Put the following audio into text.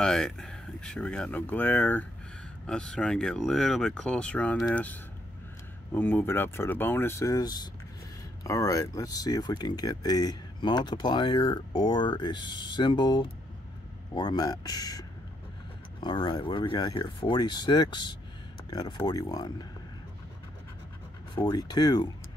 All right, make sure we got no glare. Let's try and get a little bit closer on this. We'll move it up for the bonuses. All right, let's see if we can get a multiplier or a symbol or a match. All right, what do we got here? 46, got a 41. 42.